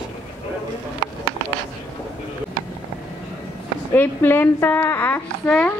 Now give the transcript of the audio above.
এই প্লেনটা আসছে।